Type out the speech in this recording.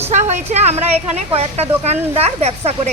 সমস্যা হয়েছে, আমরা এখানে কয়েকটা দোকানদার ব্যবসা করে।